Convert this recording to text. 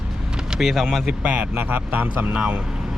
ปี 2018 นะครับ ตามสำเนา